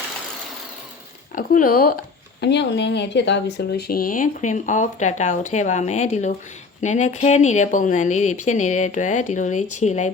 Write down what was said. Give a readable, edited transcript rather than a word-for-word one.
အခုလိုအမြုပ်အနည်းငယ်ဖြစ်သွားပြီဆိုလို့ရှိရင် cream of tartar ကိုထည့်ပါမယ်။ဒီလိုနည်းနည်းခဲနေတဲ့ပုံစံလေးတွေဖြစ်နေတဲ့အတွက်ဒီလိုလေးခြေလိုက်။